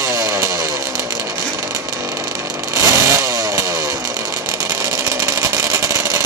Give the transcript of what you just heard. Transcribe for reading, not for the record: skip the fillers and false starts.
(no speech)